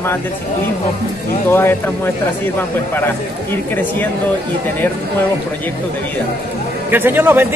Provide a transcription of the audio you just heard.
Más del ciclismo y todas estas muestras sirvan pues para ir creciendo y tener nuevos proyectos de vida. Que el Señor los bendiga.